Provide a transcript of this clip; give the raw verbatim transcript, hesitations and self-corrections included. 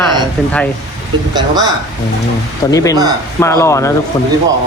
เป็นไทย เป็นไก่พม่า อืมตอนนี้เป็นมาล่อนะทุกคน ตัวนี้พ่อ